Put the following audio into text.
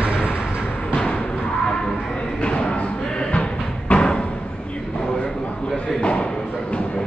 Y era como pura técnica, o sea, como que.